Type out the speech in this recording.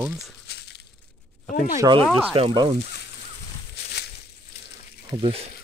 Bones? I think Charlotte just found bones. Hold this.